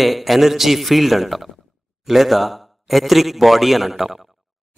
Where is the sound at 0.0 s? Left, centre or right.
Centre.